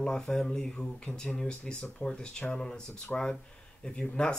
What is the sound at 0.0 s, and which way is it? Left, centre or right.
Speech, centre.